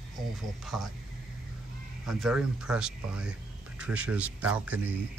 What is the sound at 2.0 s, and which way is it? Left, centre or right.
A man's voice, centre.